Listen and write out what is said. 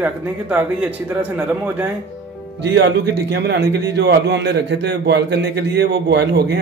रख देंगे ताकि ये अच्छी तरह से नरम हो जाएं। जी आलू की टिक्कियाँ बनाने के लिए जो आलू हमने रखे थे बॉयल करने के लिए वो बॉयल हो गए हैं।